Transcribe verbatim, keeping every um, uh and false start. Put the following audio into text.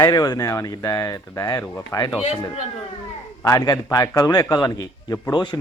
Dairy వదిన వానికి డైర్ డైర్ fight అవసరం లేదు ఆయనకి. అది ఎక్కదు కూడా ఎక్కదు వానికి ఎప్పుడో.